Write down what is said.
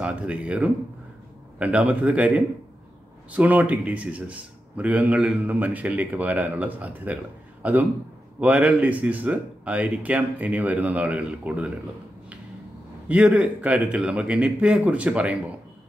സാധ്യതയേറും. രണ്ടാമത്തത് കാര്യം zoonotic diseases, മൃഗങ്ങളിൽ നിന്നും മനുഷ്യരിലേക്ക് പകരാനുള്ള സാധ്യതകൾ, അതും വൈറൽ ഡിസീസ് ആയിരിക്കാം ഇനി വരുന്ന നാളുകളിൽ കൂടുതലുള്ളത്. ഈ ഒരു കാര്യത്തിൽ നമുക്ക് നിപ്പയെക്കുറിച്ച് പറയുമ്പോൾ